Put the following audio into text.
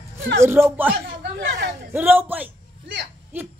रौ भाई, रौ भाई, ले। ई।